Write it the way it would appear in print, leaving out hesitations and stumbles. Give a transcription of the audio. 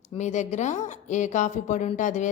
మీ దగ్గర ఏ కాఫీ పొడి ఉంటే అది.